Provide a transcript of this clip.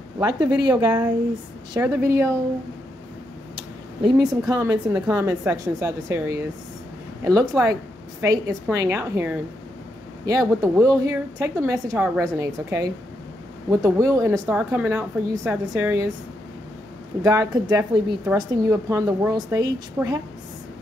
Like the video, guys. Share the video. Leave me some comments in the comment section, Sagittarius. It looks like fate is playing out here. Yeah, with the wheel here, take the message how it resonates, okay? With the wheel and the star coming out for you, Sagittarius, God could definitely be thrusting you upon the world stage, perhaps.